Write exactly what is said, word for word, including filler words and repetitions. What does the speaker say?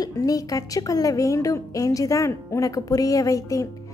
நீ கற்றுக்கொள்ள வேண்டும் என்றுதான் உனக்கு புரிய வைத்தேன்.